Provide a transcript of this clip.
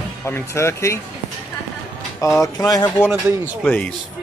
I'm in Turkey. Can I have one of these, please?